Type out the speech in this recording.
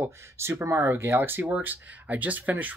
Super Mario Galaxy works. I just finished